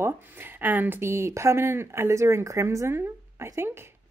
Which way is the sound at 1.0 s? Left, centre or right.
Right.